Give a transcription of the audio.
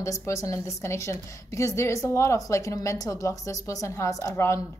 This person and this connection, because there is a lot of, like, mental blocks this person has around.